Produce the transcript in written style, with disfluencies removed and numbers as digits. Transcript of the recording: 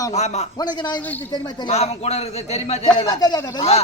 ஆமா. உனக்கு நான் இது தெரியுமா தெரியாதா? மாமன் கூட இருக்குது தெரியுமா தெரியாதா? தெரியுமா தெரியாதா?